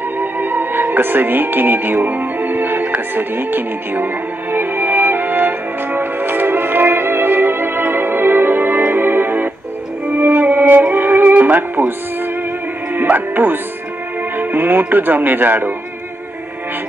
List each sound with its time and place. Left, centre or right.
0.2 s music: right
12.9 s music: right
14.3 s speech: right